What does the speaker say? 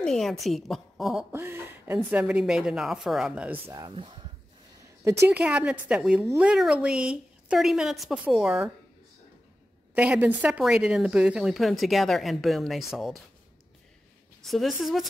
The antique mall, and somebody made an offer on those, the two cabinets that we literally 30 minutes before, they had been separated in the booth, and we put them together, and boom, they sold. So this is what's